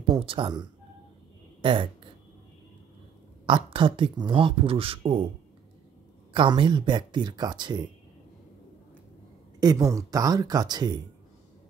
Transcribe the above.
পৌঁছান এক আধ্যাত্মিক মহাপুরুষ ও কামেল ব্যক্তির কাছে এবং তার কাছে।